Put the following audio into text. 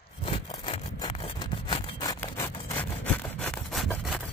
(no speech)